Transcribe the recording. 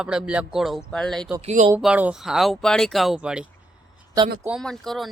આપણે બ્લેક ઘોડો ઉપાડ લઈ તો કયો ઉપાડો? આ ઉપાડી કે આ ઉપાડી? તમે કોમેન્ટ કરો.